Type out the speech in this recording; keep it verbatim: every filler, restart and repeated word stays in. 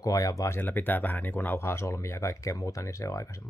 Ajan, vaan siellä pitää vähän niin kuin nauhaa solmia ja kaikkea muuta, niin se on aika.